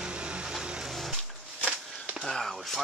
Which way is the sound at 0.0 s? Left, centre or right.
Right.